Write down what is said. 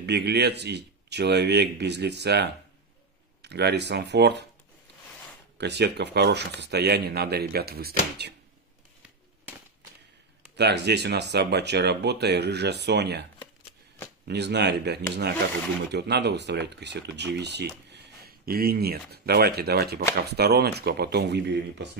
Беглец и Человек без лица. Гаррисон Форд. Кассетка в хорошем состоянии, надо, ребят, выставить. Так, здесь у нас собачья работа и рыжая Соня. Не знаю, ребят, не знаю, как вы думаете, вот надо выставлять кассету JVC или нет. Давайте пока в стороночку, а потом выберем и посмотрим.